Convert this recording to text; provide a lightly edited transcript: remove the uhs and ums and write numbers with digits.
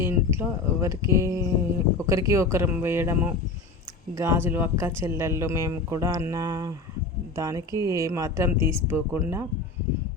ఇంట్లో ఒకరికి ఒకరం వేయడము, గాజులు అక్క చెల్లెళ్ళు మేము కూడా అన్న దానికి ఏమాత్రం తీసిపోకుండా.